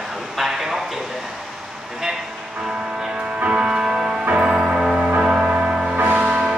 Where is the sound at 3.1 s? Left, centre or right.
Right.